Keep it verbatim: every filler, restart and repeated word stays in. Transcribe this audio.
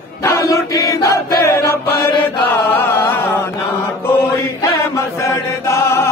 ना लुटींदा तेरा पर्दा, ना कोई खैमा सड़दा।